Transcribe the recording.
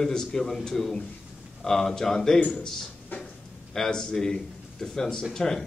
Is given to John Davis as the defense attorney.